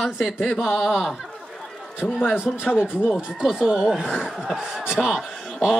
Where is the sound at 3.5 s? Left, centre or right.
Centre.